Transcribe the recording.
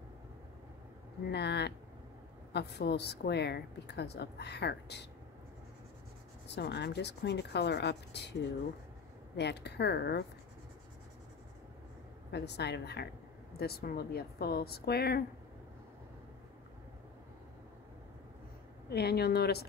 not a full square because of the heart. So I'm just going to color up to that curve for the side of the heart. This one will be a full square. And you'll notice